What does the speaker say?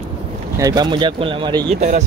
Ahí vamos ya con la amarillita, gracias.